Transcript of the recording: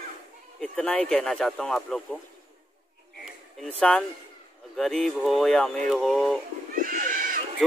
इतना ही कहना चाहता हूँ आप लोग को, इंसान गरीब हो या अमीर हो, जो।